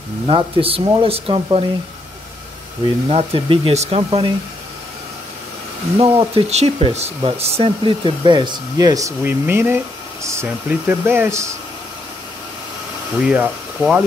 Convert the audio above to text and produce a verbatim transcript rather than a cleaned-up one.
Not the smallest company, we're not the biggest company, not the cheapest, but simply the best. Yes, we mean it, simply the best. We are quality.